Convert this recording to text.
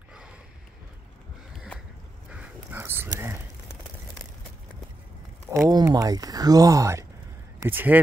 Now slid in. Oh my God. It's heavy.